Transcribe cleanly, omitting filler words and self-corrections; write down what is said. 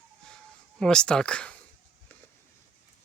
Ось так.